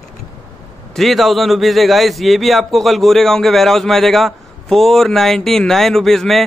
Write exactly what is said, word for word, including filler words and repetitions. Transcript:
Three thousand rupees है guys. ये भी आपको कल गोरेगांव के वेयर हाउस में आ जाएगा four ninety nine rupees में।